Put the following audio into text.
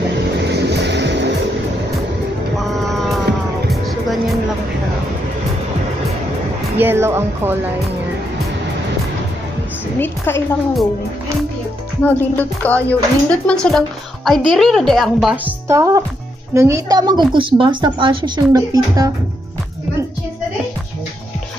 Wow. So, ganyan lang siya. Yellow ang color niya. Neat ka ilang room. No, nindot kayo. Nindot man sa dang ay diri ra di ang bus stop. Nangita man gud kus bus stop asa siyang dapita. You want to change the day?